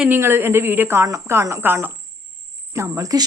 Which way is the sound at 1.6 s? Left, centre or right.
Right.